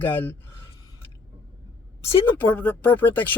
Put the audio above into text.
Sino pro-protection?